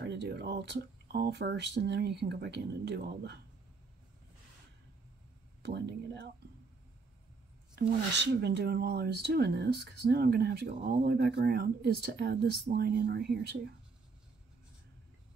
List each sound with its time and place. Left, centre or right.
0.0 s speech: right
5.6 s speech: right
8.2 s speech: right